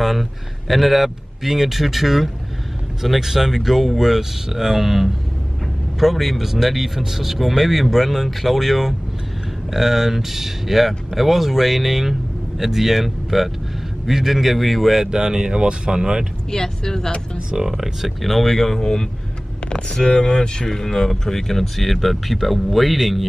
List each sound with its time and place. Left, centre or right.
0.0 s speech: centre
15.0 s speech: centre
16.4 s speech: centre
17.5 s speech: centre
18.2 s speech: centre